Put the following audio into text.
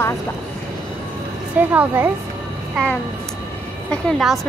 Glasgow. So with all this, second announcement.